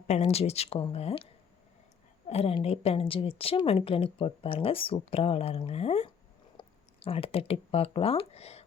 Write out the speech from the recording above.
பிணைஞ்சு வச்சுக்கோங்க. ரெண்டையும் பிணைஞ்சு வச்சு மணி பிளான்ட்டுக்கு போட்டு பாருங்கள், சூப்பராக வளருங்க. அடுத்த டிப் பார்க்கலாம்.